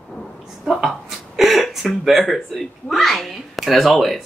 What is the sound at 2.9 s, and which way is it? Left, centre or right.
Speech, centre.